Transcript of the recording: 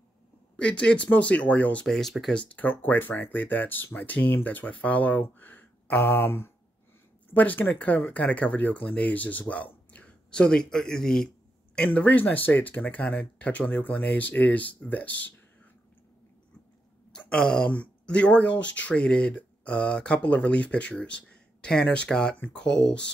It's mostly Orioles based because, quite frankly, that's my team. That's what I follow. But it's going to kind of cover the Oakland A's as well. So the reason I say it's going to kind of touch on the Oakland A's is this. The Orioles traded a couple of relief pitchers, Tanner Scott and Cole